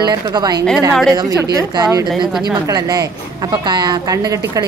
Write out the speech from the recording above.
പിള്ളേർക്കൊക്കെ ഭയങ്കര ആഗ്രഹം വീഡിയോ എടുക്കാനും ഇടുന്നു. കുഞ്ഞുമക്കളല്ലേ, അപ്പോൾ കണ്ണുകെട്ടിക്കളി.